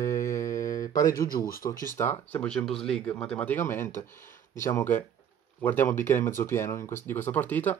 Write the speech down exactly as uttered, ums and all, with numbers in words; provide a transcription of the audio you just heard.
Pareggio giusto, ci sta, siamo in Champions League matematicamente, diciamo che guardiamo il bicchiere mezzo pieno in quest- di questa partita.